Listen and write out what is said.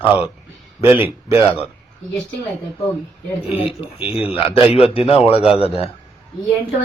ಹೌದು, ಬೇಲಿಂಗ್ ಬೇಲಾಗೋದು. ಈಗ ಎಷ್ಟು ತಿಂಗಳಾಯ್ತು ಹೋಗಿ? 2 ತಿಂಗಳಾಯ್ತು. ಇಲ್ಲ, ಅದೇ 50 ದಿನ ಒಳಗಾಗದೆ. ಈ 8.